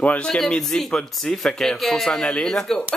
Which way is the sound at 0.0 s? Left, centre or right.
Left.